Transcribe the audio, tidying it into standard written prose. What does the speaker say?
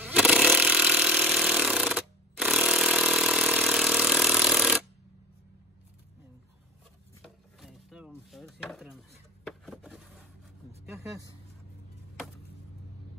Ahí está, vamos a ver si entran las cajas.